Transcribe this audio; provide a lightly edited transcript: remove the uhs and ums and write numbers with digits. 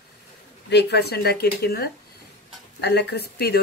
Breakfast ഉണ്ടാക്കിയിരിക്കുന്നത്. നല്ല crispy.